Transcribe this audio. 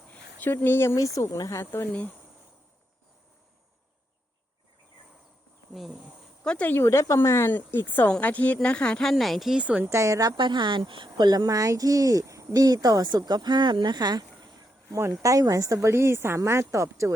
ชุดนี้ยังไม่สุกนะคะ ต้นนี้ นี่ก็จะอยู่ได้ประมาณอีก2 อาทิตย์นะคะ ท่านไหนที่สนใจรับประทานผลไม้ที่ดีต่อสุขภาพนะคะ หม่อนไต้หวันสตรอเบอรี่สามารถตอบโจทย์